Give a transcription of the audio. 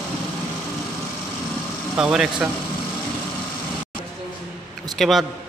Power AXA. उसके बाद।